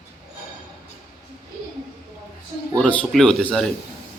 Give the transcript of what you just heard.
पोरं सुकले होते सारे.